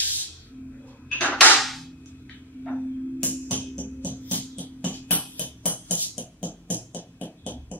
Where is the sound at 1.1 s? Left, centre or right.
Left.